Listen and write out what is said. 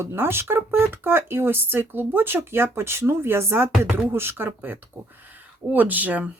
Одна шкарпетка, і ось цей клубочок я почну в'язати другу шкарпетку. Отже,